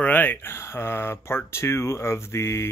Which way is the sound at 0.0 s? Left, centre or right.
Left.